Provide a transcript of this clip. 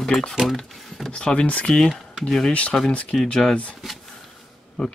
Gatefold. Stravinsky dirige Stravinsky Jazz. Ok.